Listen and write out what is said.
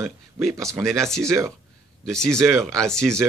Oui, parce qu'on est là à 6 heures. De 6 heures à 6